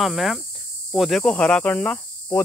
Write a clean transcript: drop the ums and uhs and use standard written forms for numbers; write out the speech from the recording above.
काम है पौधे को हरा करना।